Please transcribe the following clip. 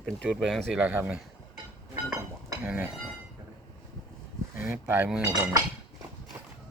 เป็นจุดไปจังซี่ละครับนี่ นี่ นี่ปลายมือผม